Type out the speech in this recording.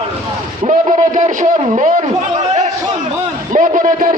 মা বোনেদের সম্মান, মা বোনেদের।